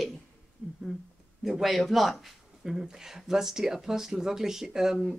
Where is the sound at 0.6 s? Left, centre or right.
Right.